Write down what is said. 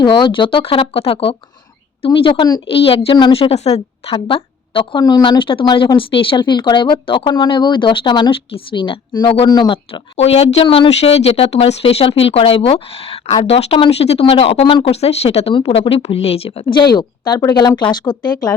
হও, যত খারাপ কথা কক, তুমি যখন এই একজন মানুষের কাছে থাকবা, তখন ওই মানুষটা তোমার যখন স্পেশাল ফিল করাইবো, তখন মনে হবে ওই 10টা মানুষ কিছুই না, নগণ্য মাত্র। ওই একজন মানুষে যেটা তোমার স্পেশাল ফিল করাইবো, আর 10টা মানুষে যে তোমার অপমান করছে, সেটা তুমি পুরোপুরি ভুললেই যাবে। যাই হোক, তারপরে গেলাম ক্লাস করতে। ক্লাস।